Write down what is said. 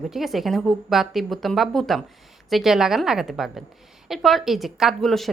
ঠিক আছে? এখানে হুক বা বোতাম বা বোতাম যেটা লাগান লাগাতে পারবেন। এরপর এই যে কাঁধগুলো।